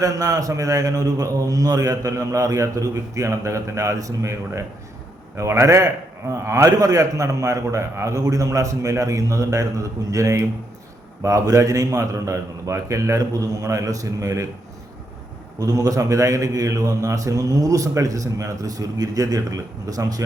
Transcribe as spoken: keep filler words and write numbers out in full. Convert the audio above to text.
എന്ന സംവിധായകൻ ഒരു ഒന്നും അറിയാത്ത, നമ്മൾ അറിയാത്തൊരു വ്യക്തിയാണ്. അദ്ദേഹത്തിന്റെ ആദ്യ സിനിമയിലൂടെ വളരെ ആരും അറിയാത്ത നടന്മാരെ കൂടെ ആകെ കൂടി നമ്മൾ ആ സിനിമയിൽ അറിയുന്നതുണ്ടായിരുന്നത് കുഞ്ചനെയും ബാബുരാജിനെയും മാത്രമേ ഉണ്ടായിരുന്നുള്ളൂ. ബാക്കി എല്ലാവരും പുതുമുഖങ്ങളായുള്ള സിനിമയിൽ പുതുമുഖ സംവിധായകന്റെ കീഴിൽ വന്ന് ആ സിനിമ നൂറ് ദിവസം കളിച്ച സിനിമയാണ് തൃശ്ശൂർ ഗിരിജ തിയേറ്ററിൽ. നമുക്ക് സംശയം.